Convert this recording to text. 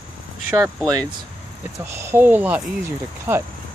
Sharp blades, it's a whole lot easier to cut.